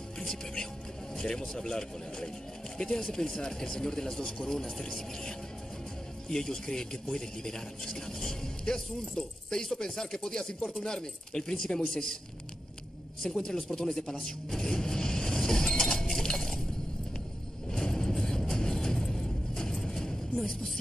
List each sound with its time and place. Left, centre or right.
1.4 s speech: centre
6.2 s speech: left
13.2 s speech: centre
14.5 s clink: left
17.6 s vehicle: left